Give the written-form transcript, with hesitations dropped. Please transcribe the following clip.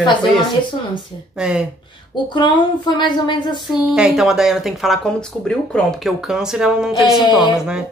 Fazer uma ressonância. É. O Crohn foi mais ou menos assim. É, então a Dayana tem que falar como descobriu o Crohn, porque o câncer ela não teve sintomas, né?